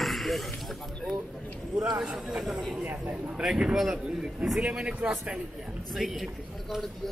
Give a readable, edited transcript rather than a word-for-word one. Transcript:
वो पूरा ऑटोमेटिकली आता है। ब्रैकेट वाला। इसीलिए मैंने क्रॉस टैली किया, सही है।